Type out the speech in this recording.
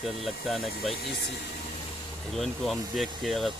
लगता है ना कि भाई इस हीरोइन को हम देख के अगर।